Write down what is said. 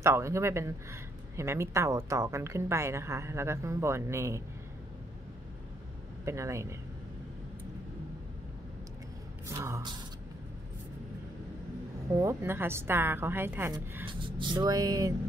ต่อกันขึ้นไปเป็น เห็นไหมมีเต่าต่อกันขึ้นไปนะคะ แล้วก็ข้างบนนี่ เป็นอะไรเนี่ย อ๋อ Hope นะคะ star เขาให้แทน ด้วย